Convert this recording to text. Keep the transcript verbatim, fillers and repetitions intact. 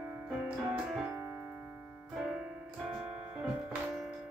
(no speech)